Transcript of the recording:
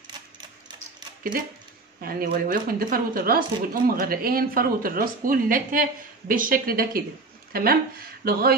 كده، يعني وليكن دي فروه الراس، وبنقوم مغرقين فروه الراس كلها بالشكل ده كده، تمام، لغاية.